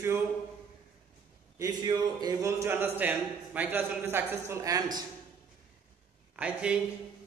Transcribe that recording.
If you able to understand, my class will be successful, and I think.